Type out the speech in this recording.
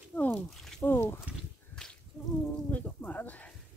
Oh, I got mad.